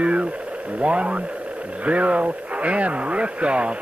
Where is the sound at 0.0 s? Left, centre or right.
Right.